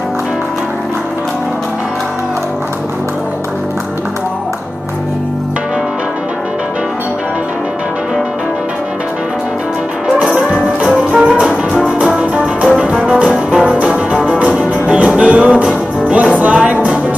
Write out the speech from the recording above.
You know what it's like.